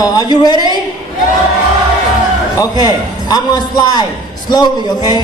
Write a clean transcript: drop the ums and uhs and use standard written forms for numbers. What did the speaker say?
Are you ready? Okay, I'm gonna slide slowly, okay?